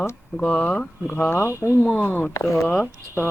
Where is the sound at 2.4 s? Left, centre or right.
Centre.